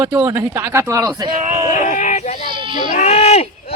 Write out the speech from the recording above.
તેવો નહીં, તાકાત વાળો છે.